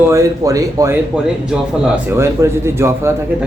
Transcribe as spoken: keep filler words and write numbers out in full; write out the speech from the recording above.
অ এর পরে অ এর পরে জ ফলা আছে, অ এর পরে যদি জ ফলা থাকে।